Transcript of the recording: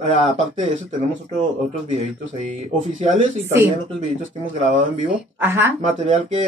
Aparte de eso, tenemos otros videitos ahí oficiales y también otros videitos que hemos grabado en vivo. Ajá. Material que